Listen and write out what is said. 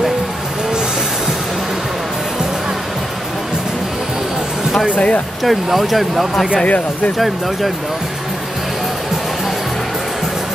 嚇死啊！追唔到，追唔到，唔使嚇死啊頭先。追唔到，追唔到。